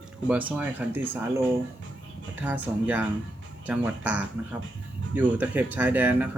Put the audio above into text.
ครูบาสร้อยขันติสาโร วัดท่าสองยางจังหวัดตากนะครับ อยู่ตะเข็บชายแดนนะค